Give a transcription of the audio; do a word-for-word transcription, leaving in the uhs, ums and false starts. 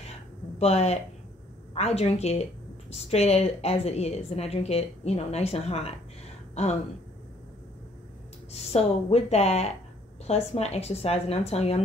But I drink it straight as, as it is, and I drink it, you know, nice and hot. Um, so with that, plus my exercise, and I'm telling you, I'm